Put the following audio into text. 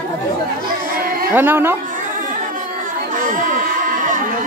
নাও নাও।